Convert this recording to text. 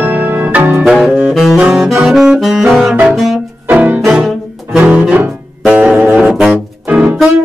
(no speech)